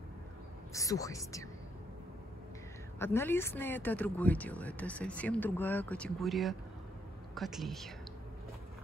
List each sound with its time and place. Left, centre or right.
0.7 s speech: centre
3.0 s speech: centre